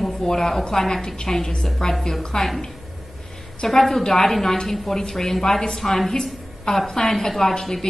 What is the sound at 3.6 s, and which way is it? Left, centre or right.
A woman's voice, centre.